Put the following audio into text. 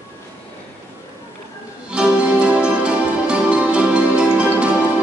(no speech)